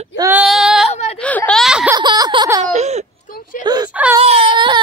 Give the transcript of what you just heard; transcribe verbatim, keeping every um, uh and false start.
Komt serieus.